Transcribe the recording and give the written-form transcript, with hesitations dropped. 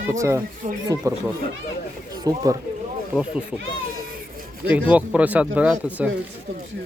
Це супер просто. Супер. Просто супер. Таких двох поросят берете, це.